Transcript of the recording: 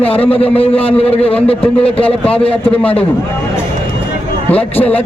ಅರಮನೆ ಮೈದಾನದವರೆಗೆ ಒಂದು ತಿಂಗಳ ಕಾಲ ಪಾದಯಾತ್ರೆ ಮಾಡಿದ್ವಿ. ಲಕ್ಷ.